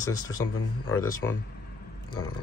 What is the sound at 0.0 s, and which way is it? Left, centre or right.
Speech, centre.